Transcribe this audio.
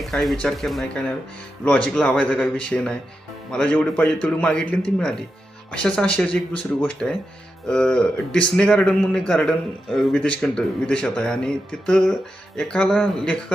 काय विचार केला नाही, काय नाही, लॉजिक लावायचा काय विषय नाही. मला जेवढी पाहिजे तेवढी मागितली आणि ती मिळाली. अशाच आशयाची एक दुसरी गोष्ट आहे. डिस्ने गार्डन म्हणून एक गार्डन विदेशात आहे आणि तिथं एकाला लेखकाला.